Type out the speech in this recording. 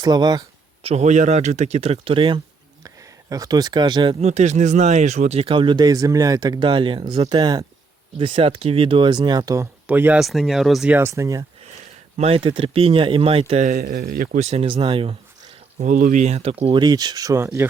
Словах, чого я раджу такі трактори. Хтось каже, ну ти ж не знаєш, от яка в людей земля і так далі. Зате десятки відео знято, пояснення, роз'яснення. Майте терпіння і майте якусь, я не знаю, в голові таку річ, що якщо